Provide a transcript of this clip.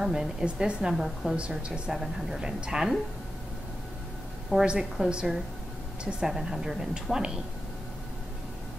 Is this number closer to 710 or is it closer to 720?